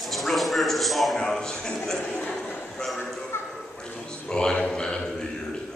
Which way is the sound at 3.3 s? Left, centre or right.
Left.